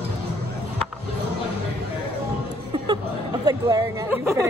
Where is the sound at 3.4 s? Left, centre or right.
Centre.